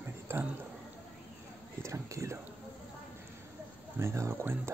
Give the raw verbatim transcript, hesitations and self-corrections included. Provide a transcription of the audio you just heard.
Meditando y tranquilo, me he dado cuenta.